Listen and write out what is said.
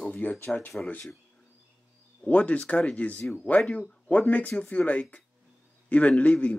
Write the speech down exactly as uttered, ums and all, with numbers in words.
Of your church fellowship? What discourages you? Why do you, what makes you feel like even leaving?